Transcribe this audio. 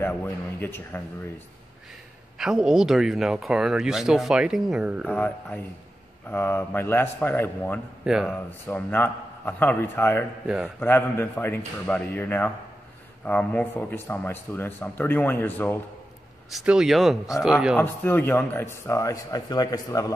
That win when you get your hand raised. How old are you now, Karren? Are you still fighting, or? My last fight I won. Yeah. So I'm not retired. Yeah. But I haven't been fighting for about a year now. I'm more focused on my students. I'm 31 years old. Still young. Still young. I'm still young. I feel like I still have a lot.